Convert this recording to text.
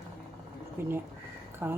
പിന്നെ.